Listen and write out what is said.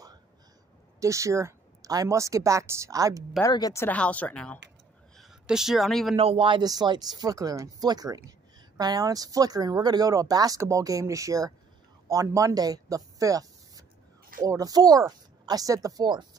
This year, I must get back. I better get to the house right now. This year, I don't even know why this light's flickering. Right now, it's flickering. We're going to go to a basketball game this year on Monday, the 5th. Or the 4th. I said the 4th.